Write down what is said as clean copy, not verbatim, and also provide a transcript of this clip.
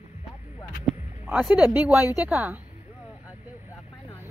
I see the big one, you take her. No, I find.